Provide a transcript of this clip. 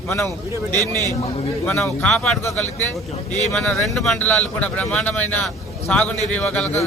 మనం దీన్ని కాపాడుకోగలిగితే ఈ మన రెండు మండలాలు కూడా బ్రహ్మాండమైన సాగునీరు.